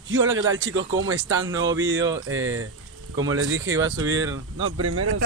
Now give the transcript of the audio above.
Y hola, ¿qué tal, chicos? ¿Cómo están? Nuevo vídeo. Como les dije, iba a subir... No, primero